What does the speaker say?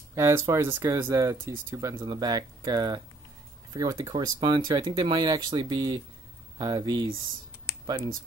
As far as this goes, these two buttons on the back, I forget what they correspond to. I think they might actually be these buttons.